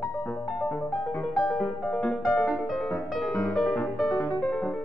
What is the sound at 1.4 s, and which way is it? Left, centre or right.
Music, centre.